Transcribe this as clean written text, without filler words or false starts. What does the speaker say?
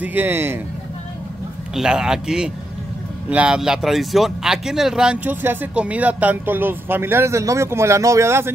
Sigue aquí la tradición. Aquí en el rancho se hace comida tanto los familiares del novio como de la novia, ¿verdad, señor?